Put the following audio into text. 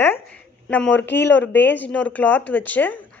நம்ம ஒரு கீழே ஒரு பேஸ் இன்னொரு கிளாத் வச்சு.